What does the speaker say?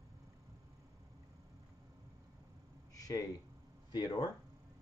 Shea Theodore.